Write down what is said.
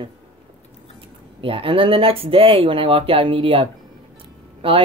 Yeah, and then the next day when I walked out of media, I